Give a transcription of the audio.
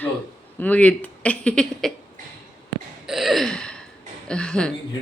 ಮುಗೀತು.